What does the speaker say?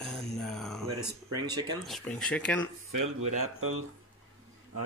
And with a spring chicken. Spring chicken. Filled with apple.